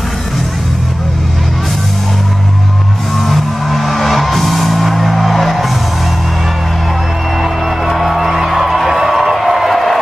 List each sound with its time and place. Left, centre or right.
3.2 s music: centre
7.4 s music: centre